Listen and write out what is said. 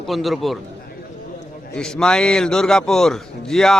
Kundarpur, Ismail Durgapur, Zia.